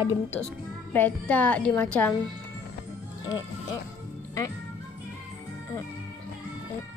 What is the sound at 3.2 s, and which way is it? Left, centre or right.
Speech, centre.